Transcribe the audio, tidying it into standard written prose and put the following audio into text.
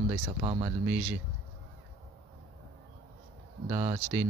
دی، صفا معلومیږي. دا چې دی.